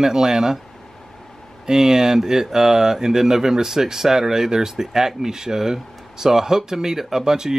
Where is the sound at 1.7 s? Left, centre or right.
Centre.